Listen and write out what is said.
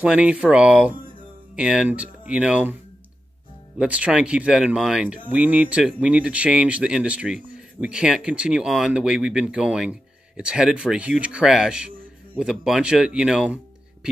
Plenty for all. And, you know, let's try and keep that in mind. We need to change the industry. We can't continue on the way we've been going. It's headed for a huge crash with a bunch of, you know,